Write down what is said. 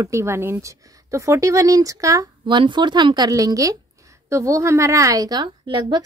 41 inch. तो 41 inch का 1/4 हम कर लेंगे तो वो हमारा आएगा लगभग।